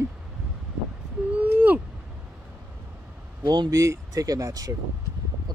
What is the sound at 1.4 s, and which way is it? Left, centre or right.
Owl, centre.